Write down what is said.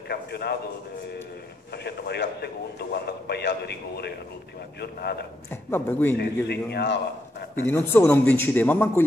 Campionato facendo arrivare al secondo quando ha sbagliato il rigore all'ultima giornata. Vabbè, quindi, capito? Segnava. Quindi non solo non vinci te, ma manco gli